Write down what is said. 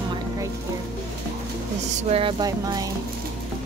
Mart right here. This is where I buy my